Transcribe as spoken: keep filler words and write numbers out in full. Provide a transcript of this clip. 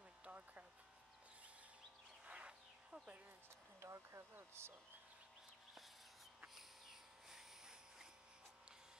Like dog crap. I hope I didn't step in dog crap, that would suck.